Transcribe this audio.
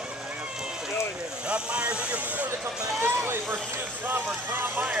Rob Myers in your four to come back this way for Hughes, Svanberg, Tom Myers.